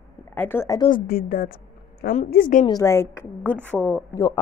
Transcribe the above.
I just did that. This game is like good for your.